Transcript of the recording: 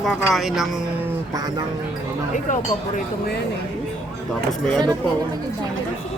Kakain ng paa ng ano. Ikaw, paborito mo yan eh. Tapos may ano pa oh.